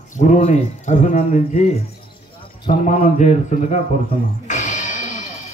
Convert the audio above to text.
గురువుని అభినందించి సన్మానం చేయాల్సిందిగా కోరుతున్నాం.